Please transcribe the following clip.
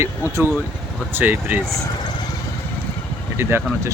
উঁচু হচ্ছে এই ব্রিজ, এটি দেখানোর চেষ্টা।